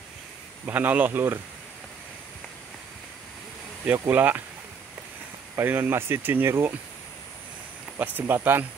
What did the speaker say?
Subhanallah lur. Ya kula payunan Masjid Cinyiru pas jembatan.